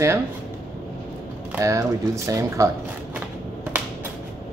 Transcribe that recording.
In, and we do the same cut.